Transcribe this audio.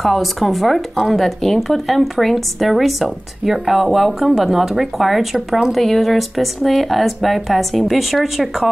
Calls convert on that input and prints the result. You're welcome but not required to prompt the user explicitly as by passing. Be sure to call.